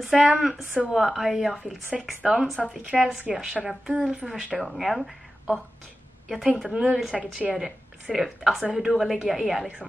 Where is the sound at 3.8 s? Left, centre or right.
Centre.